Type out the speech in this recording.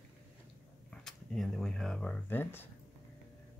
And then we have our vent.